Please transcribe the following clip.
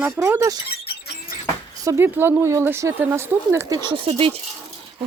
На продаж. Собі планую лишити наступних, тих, що сидить.